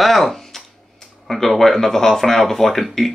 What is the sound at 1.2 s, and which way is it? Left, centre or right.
Speech, centre.